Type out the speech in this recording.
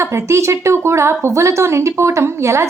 ప్రతి చెట్టు కూడా పువ్వులతో నిండిపోవటం ఎలా?